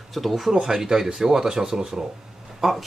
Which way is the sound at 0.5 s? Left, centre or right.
Centre.